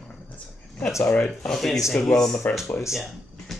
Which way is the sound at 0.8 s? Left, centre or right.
Left.